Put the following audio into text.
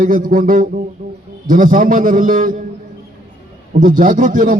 ಕೈಗೆತ್ತಿಕೊಂಡು ಜನಸಾಮಾನ್ಯರಲ್ಲಿ ಒಂದು ಜಾಗೃತಿಯನ್ನು.